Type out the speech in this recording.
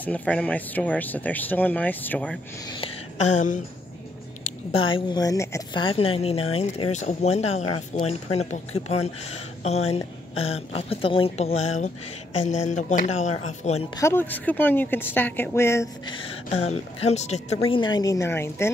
In the front of my store, so they're still in my store. Buy one at $5.99. There's a $1 off one printable coupon on, I'll put the link below, and then the $1 off one Publix coupon you can stack it with comes to $3.99. Then